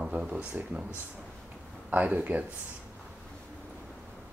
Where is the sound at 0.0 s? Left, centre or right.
Centre.